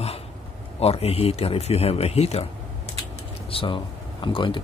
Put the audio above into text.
Or a heater if you have a heater. So I'm going to